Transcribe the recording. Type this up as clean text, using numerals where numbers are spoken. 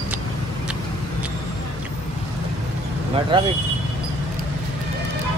मटरा भी।